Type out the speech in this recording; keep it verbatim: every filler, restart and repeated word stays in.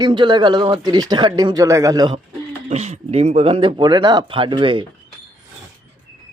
ডিম চলে গেল তোমার, তিরিশ টাকার ডিম চলে গেল। ডিম ওখান দিয়ে পড়ে না ফাটবে।